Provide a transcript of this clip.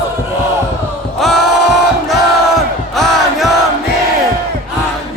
없는 안영민.